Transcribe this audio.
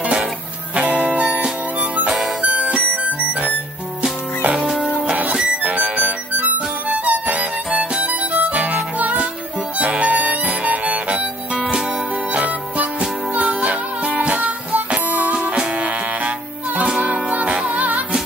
(no speech)